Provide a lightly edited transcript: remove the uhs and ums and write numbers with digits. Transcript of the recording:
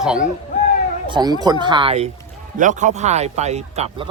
ของคนพาย แล้วเขาพายไปกลับแล้วก็